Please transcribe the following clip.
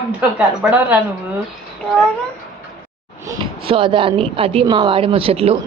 కనపడవురా నువ్వు. సో అది మా వాడి ముచ్చట్లు.